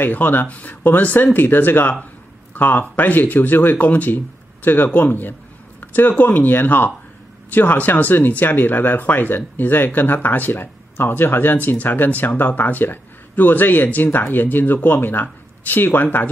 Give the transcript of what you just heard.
以后呢，我们身体的这个白血球就会攻击这个过敏原。这个过敏原就好像是你家里来的坏人，你在跟他打起来，就好像警察跟强盗打起来。如果在眼睛打，眼睛就过敏了；气管打。